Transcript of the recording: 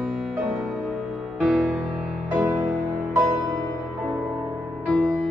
(no speech)